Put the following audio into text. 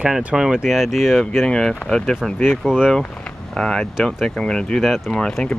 Kind of toying with the idea of getting a different vehicle though. I don't think I'm going to do that the more I think